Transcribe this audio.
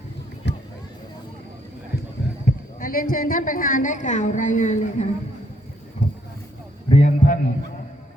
เรียนเชิญท่านประธานได้กล่าวรายงานเลยค่ะ เรียนท่าน